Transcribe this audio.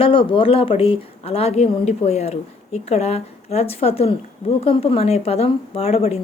నీళ్ళలో బోర్లా పడి అలాగే ఉండిపోయారు. ఇక్కడ రజ్ఫతున్ భూకంపం అనే పదం వాడబడింది.